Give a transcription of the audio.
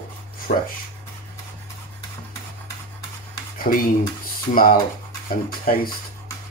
Fresh, clean smell and taste.